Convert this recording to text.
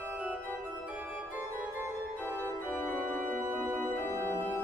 (no speech)